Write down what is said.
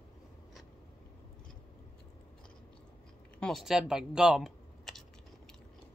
Almost dead by gum.